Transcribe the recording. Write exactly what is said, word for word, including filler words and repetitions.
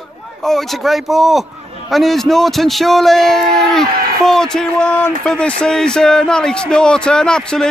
Oh, it's a great ball. And here's Norton, surely. forty-one for the season. Alex Norton, absolutely.